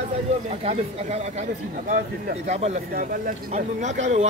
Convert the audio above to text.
A ko a be filiŋ na. I te a bali la filiŋ na. Anduŋ niŋ a ko a be.